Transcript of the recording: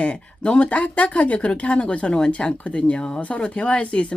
너무 딱딱하게 그렇게 하는 거 저는 원치 않거든요. 서로 대화할 수 있으면.